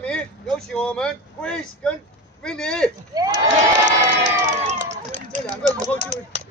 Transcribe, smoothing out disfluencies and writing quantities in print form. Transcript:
有请我们 Grace 跟 Winnie，这两个以后就。